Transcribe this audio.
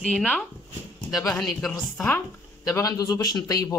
لينا دابا هاني قرصتها، دابا غندوزو باش نطيبوها.